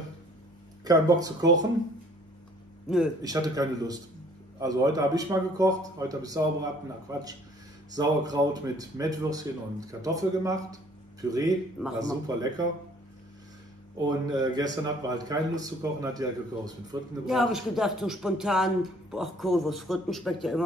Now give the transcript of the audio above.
Kein Bock zu kochen? Nö. Ich hatte keine Lust. Also heute habe ich mal gekocht. Heute habe ich Sauerbraten, na Quatsch, Sauerkraut mit Mettwürstchen und Kartoffel gemacht. Püree, war super lecker. Und gestern hatten wir halt keine Lust zu kochen, hat die Heike Currywurst mit Fritten gebracht. Ja, habe ich gedacht, so spontan, ach, Currywurst Fritten schmeckt ja immer.